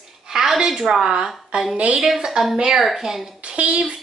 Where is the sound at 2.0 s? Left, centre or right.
Centre.